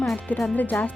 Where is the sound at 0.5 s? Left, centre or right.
Left.